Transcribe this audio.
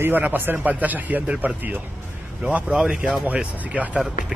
Ahí van a pasar en pantalla gigante el partido. Lo más probable es que hagamos eso, así que va a estar espectacular.